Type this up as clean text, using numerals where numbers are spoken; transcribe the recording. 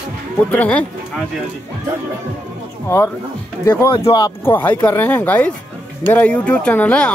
पुत्र हैं। हाँ जी, हाँ जी। और देखो जो आपको हाई कर रहे हैं गाइस, मेरा यूट्यूब चैनल है।